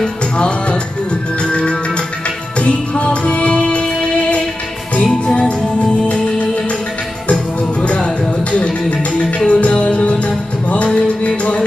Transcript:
আকুল। কি হবে কি জানি, ঘোরা রজনী বিপুলনা ভয় বিভল।